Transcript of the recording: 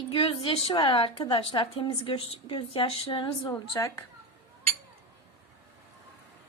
Gözyaşı var arkadaşlar. Temiz gözyaşlarınız olacak.